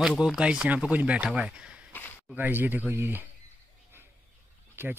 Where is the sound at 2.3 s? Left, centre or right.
Right.